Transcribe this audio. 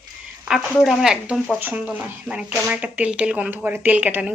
আখরোট আমার একদম পছন্দ নয়, মানে কেমন একটা তেল তেল গন্ধ করে, তেল কেটানি।